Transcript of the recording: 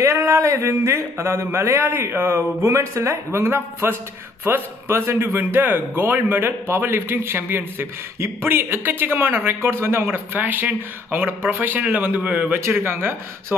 கேரளால இருந்து, அதாவது மலையாளி உமன்ஸில் இவங்க தான் first person to win the gold medal power lifting championship. இப்படி எக்கச்சக்கமான ரெக்கார்ட்ஸ் வந்து அவங்களோட ஃபேஷன், அவங்களோட ப்ரொஃபஷனில் வந்து வச்சுருக்காங்க. ஸோ.